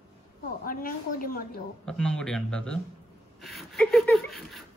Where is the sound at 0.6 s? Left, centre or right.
Left.